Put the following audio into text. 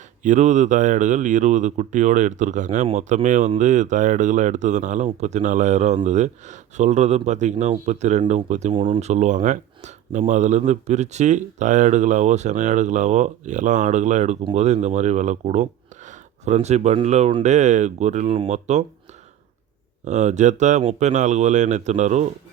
20 தாயாடுகள் 20 குட்டியோடு எடுத்திருக்காங்க. மொத்தமே வந்து தாயாடுகளாக எடுத்ததுனால 34,000 வந்தது. சொல்கிறதுன்னு பார்த்திங்கன்னா 32 33ன்னு சொல்லுவாங்க. நம்ம அதிலேருந்து பிரித்து தாயாடுகளாவோ சினையாடுகளாவோ எல்லாம் ஆடுகளாக எடுக்கும்போது இந்த மாதிரி விலை கூடும். ఫ్రెండ్స్, ఈ బండిలో ఉండే గొర్రెలను మొత్తం జత 34,000 ఎత్తున్నారు.